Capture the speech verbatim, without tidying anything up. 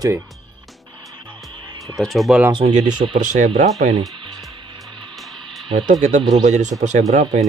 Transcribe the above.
Cuy. Kita coba langsung jadi Super Saiyan berapa ini? Nggak tahu kita berubah jadi Super Saiyan berapa ini.